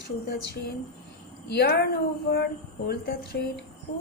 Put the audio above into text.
Through the chain, yarn over, hold the thread, pull.